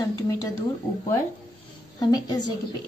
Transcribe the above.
Centimetre दूर ऊपर हमें इस जगह पे।